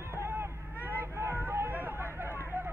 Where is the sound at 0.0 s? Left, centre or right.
Right.